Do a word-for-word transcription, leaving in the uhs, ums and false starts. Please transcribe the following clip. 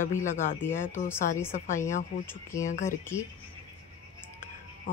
भी लगा दिया है। तो सारी सफाइयाँ हो चुकी हैं घर की।